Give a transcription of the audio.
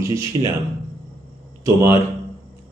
বুঝেছিলাম তোমার।